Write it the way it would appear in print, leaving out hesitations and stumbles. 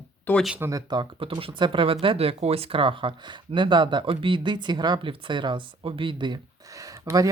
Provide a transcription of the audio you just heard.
Точно не так, тому що це приведе до якогось краха. Не надо, обійди ці граблі в цей раз. Обійди.